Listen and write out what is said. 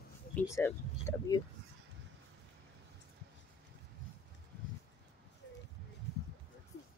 B7W.